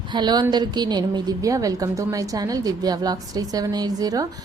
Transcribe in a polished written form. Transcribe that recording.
Hello అందరికీ, నేను మీ Divya. Welcome to my channel Divya vlogs 3780.